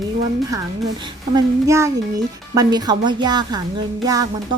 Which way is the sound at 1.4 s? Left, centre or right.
Centre.